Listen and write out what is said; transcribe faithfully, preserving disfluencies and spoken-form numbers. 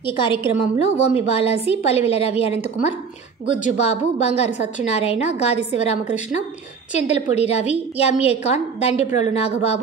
ఈ కార్యక్రమంలో ఓమి బాలాజీ, పలివెల రవి అనంతకుమార్, గుజ్జుబాబు, బంగారు సత్యనారాయణ, గాది శివరామకృష్ణ, చింతలపూడి రవి, ఎంఏ ఖాన్, దండిప్రోలు నాగబాబు.